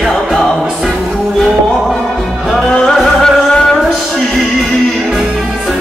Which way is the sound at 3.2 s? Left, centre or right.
Centre.